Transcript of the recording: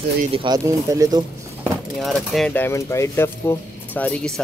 ये दिखा दूँ पहले तो यहाँ रखते हैं डायमंड पाइड डफ को सारी की।